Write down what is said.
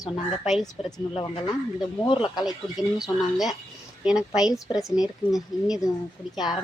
சொன்னாங்க. பைல்ஸ் பிரச்சனை உள்ளவங்கெல்லாம் இந்த மோரில் கலக்கி குடிக்கணும்னு சொன்னாங்க. எனக்கு பைல்ஸ் பிரச்சனை இருக்குங்க. இன்னும் இது குடிக்க.